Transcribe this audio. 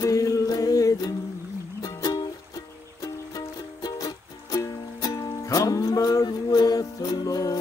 Laden, cumbered with the load.